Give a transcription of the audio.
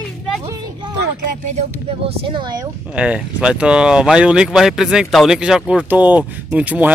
Toma, quem vai perder o pipa é você, não é eu. É, mas o Lincoln vai representar. O Lincoln já cortou no último.